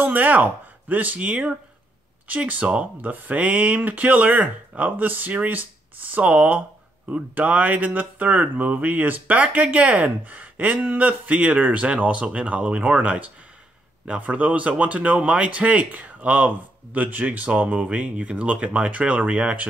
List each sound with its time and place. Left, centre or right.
0.0 s speech: right
6.1 s speech: right
17.5 s speech: right